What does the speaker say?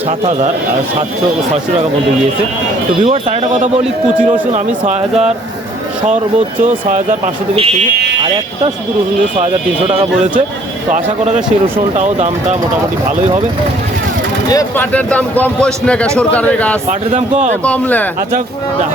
7,700 600 টাকা পর্যন্ত গিয়েছে। তো ভিউয়ার্স, আরেকটা কথা বলি, কুচি রসুন আমি 6,000, সর্বোচ্চ 6,500 থেকে শুরু, আর একটা শুধু রসুন দিয়ে 6,300 টাকা বলেছে। তো আশা করা যায় সেই রসুনটাও দামটা মোটামুটি ভালোই হবে। এ পাটের দাম কম কইস না কে সরকারের গাছ। পাটের দাম কম। কমলে। আচ্ছা।